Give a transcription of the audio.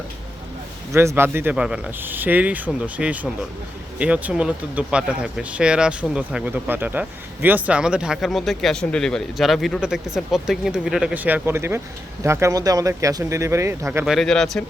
Dress বাদ দিতে পারবেন না, সেই সুন্দর, সেই সুন্দর। এই হচ্ছে মূলত দোপাট্টা থাকবে, সেরা সুন্দর থাকবে দোপাট্টাটা। ভিউয়ার্সরা, আমাদের ঢাকার মধ্যে cash on delivery. যারা ভিডিওটা দেখতেছেন প্রত্যেকে কিন্তু ভিডিওটাকে শেয়ার করে দিবেন। ঢাকার মধ্যে আমাদের cash on delivery, ঢাকার বাইরে যারা আছেন।